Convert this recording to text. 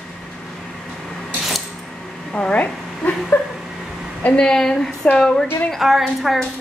All right. And then, so we're getting our entire